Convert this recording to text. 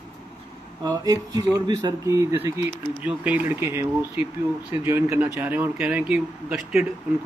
एक चीज़ और भी सर कि जैसे कि जो कई लड़के हैं वो सीपीओ से ज्वाइन करना चाह रहे हैं और कह रहे हैं कि गस्टेड उनको।